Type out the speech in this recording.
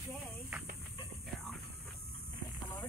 Jay, girl. Come over.